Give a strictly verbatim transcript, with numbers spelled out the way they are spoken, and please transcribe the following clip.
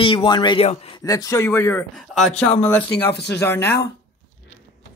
B one Radio. Let's show you where your uh, child molesting officers are now.